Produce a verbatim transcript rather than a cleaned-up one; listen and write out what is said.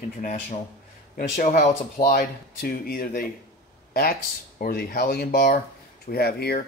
International. I'm going to show how it's applied to either the axe or the Halligan bar, which we have here.